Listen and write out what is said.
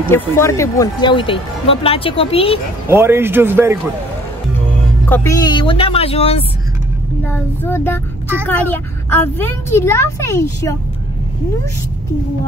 E foarte bun. Ia uite-i. Vă place, copii? Orange juice very good. Copii, unde am ajuns? La Zoda Cicaria. Avem girafe aici. Nu știu.